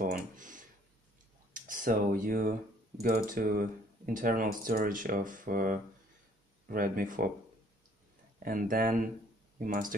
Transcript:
Phone. So you go to internal storage of Redmi 4 and then you must